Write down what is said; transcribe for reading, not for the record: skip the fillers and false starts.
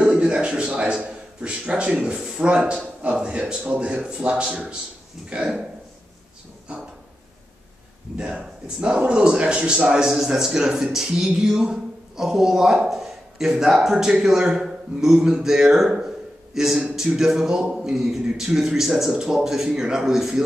Really good exercise for stretching the front of the hips, called the hip flexors, okay? So up, down. It's not one of those exercises that's going to fatigue you a whole lot. If that particular movement there isn't too difficult, meaning you can do 2 to 3 sets of 12 to 15, you're not really feeling